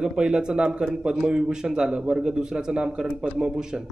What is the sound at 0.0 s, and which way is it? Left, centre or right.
A man's voice, right.